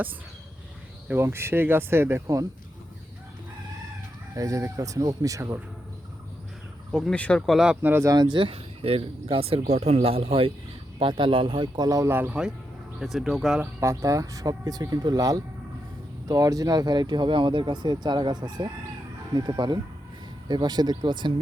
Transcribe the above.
এবং সেই গাছে দেখুন, এই যে দেখতে পাচ্ছেন অগ্নিসাগর, অগ্নিশ্বর কলা। আপনারা জানেন যে এর গাছের গঠন লাল হয়, পাতা লাল হয়, কলাও লাল হয়। এই যে ডোগা, পাতা সব কিছু কিন্তু লাল। তো অরিজিনাল ভ্যারাইটি হবে। আমাদের কাছে চারা গাছ আছে, নিতে পারেন। এ পাশে দেখতে পাচ্ছেন।